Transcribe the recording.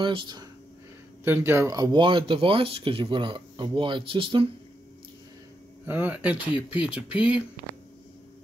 Then go a wired device, because you've got a wired system. Alright, enter your peer-to-peer.